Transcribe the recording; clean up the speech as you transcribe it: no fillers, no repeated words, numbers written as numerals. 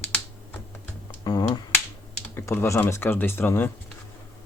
O. I podważamy z każdej strony.